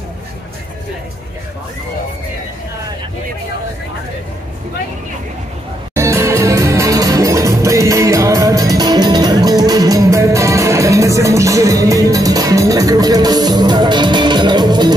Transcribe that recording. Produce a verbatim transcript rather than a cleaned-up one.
والطيارات وطلقوا البومبات على الناس المجرمين، نكروا كان السلطات طلعوا.